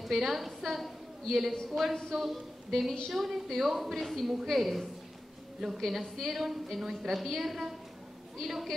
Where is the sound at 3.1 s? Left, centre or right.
Centre.